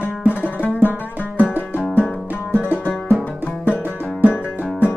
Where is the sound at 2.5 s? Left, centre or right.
Right.